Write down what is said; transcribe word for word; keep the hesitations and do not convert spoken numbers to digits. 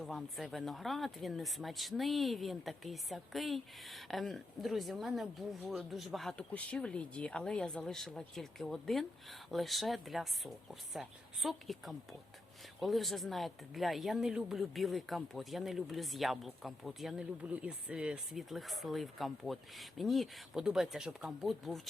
Вам цей виноград, він не смачний, він такий сякий. Ем, Друзі, в мене був дуже багато кущів Лідії, але я залишила тільки один лише для соку. Все, сок і компот. Коли вже знаєте, для я не люблю білий компот, я не люблю з яблук компот, я не люблю із е, світлих слив компот. Мені подобається, щоб компот був.